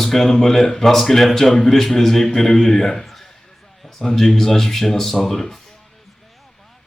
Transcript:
Özkaya'nın böyle rastgele yapacağı bir güreş bile zevk verebilir yani. Hasan Cengiz Han Şimşek'e nasıl saldırıyor?